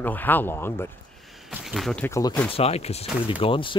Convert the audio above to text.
Know how long, but should we go take a look inside? Because it's going to be gone soon.